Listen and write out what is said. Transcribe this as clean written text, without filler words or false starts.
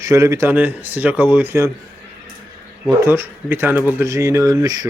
Şöyle bir tane sıcak hava üfleyen motor. Bir tane bıldırcın yine ölmüş.